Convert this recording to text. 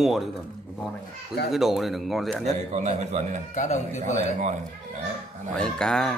Mua đi còn. Ngon này. Cứ những cái đồ này là ngon dễ ăn nhất. Đấy, con này mới chuẩn này. Cá đồng tuyệt vời. Cá này ngon này. Đấy, cá này. Đấy, cá.